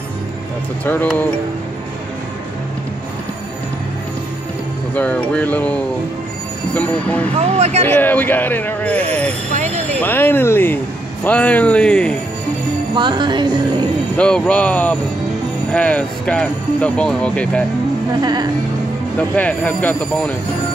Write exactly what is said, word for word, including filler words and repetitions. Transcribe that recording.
That's a turtle. Those are weird little symbol coins. Oh, I got it. Yeah, we got it. All right. Finally. Finally. Finally. Finally. The Rob has got the bonus. Okay, Pat. The Pat has got the bonus.